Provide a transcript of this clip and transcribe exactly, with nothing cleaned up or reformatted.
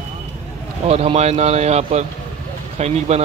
और हमारे नाना यहाँ पर खैनी बना।